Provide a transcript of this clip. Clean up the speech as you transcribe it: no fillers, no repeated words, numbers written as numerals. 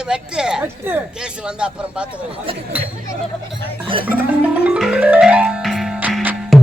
வெட்டு. கேஸ் வந்து அப்புறம் பாத்துக்கலாம்.